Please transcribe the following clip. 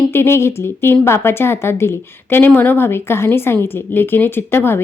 तिने घेतली, तीन बापाच्या हातात दिली. त्याने मनोभावे कहाणी सांगितली. लेकीने चित्तभावे.